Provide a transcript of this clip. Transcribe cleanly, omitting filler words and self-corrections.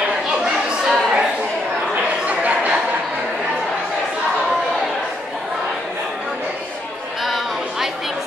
Oh, I think